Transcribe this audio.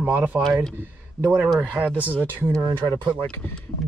Modified. No one ever had this as a tuner and tried to put like